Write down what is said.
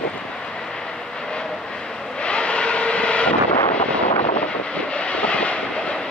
(no speech)